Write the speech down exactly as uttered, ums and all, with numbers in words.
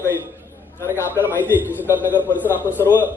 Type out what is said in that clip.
जाईल, कारण की आपल्याला माहिती आहे की सिद्धार्थनगर परिसर आपण सर्व.